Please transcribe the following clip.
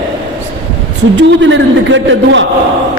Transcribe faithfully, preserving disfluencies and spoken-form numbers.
சுஜூதிலிருந்து கேட்ட துவா.